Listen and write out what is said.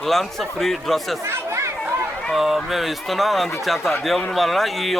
Lunch, free dresses మేము ఇస్తున్నాం. అందుచేత దేవుని వలన ఈ